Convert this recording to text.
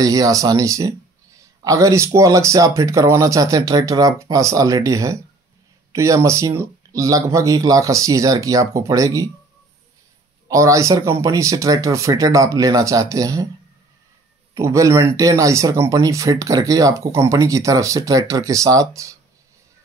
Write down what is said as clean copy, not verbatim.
ही आसानी से। अगर इसको अलग से आप फिट करवाना चाहते हैं, ट्रैक्टर आपके पास ऑलरेडी है, तो यह मशीन लगभग 1,80,000 की आपको पड़ेगी। और आइसर कंपनी से ट्रैक्टर फिटेड आप लेना चाहते हैं तो well maintain Eicher company fit करके आपको कंपनी की तरफ से ट्रैक्टर के साथ।